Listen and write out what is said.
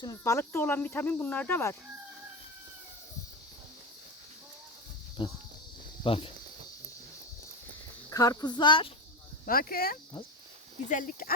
Balıkta olan vitamin bunlarda var. Bak. Karpuzlar. Bakın. Güzellik.